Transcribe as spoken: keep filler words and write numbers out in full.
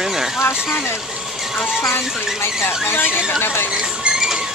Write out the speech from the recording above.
In there. Well, I was trying to, I was trying to make that motion, but nobody was.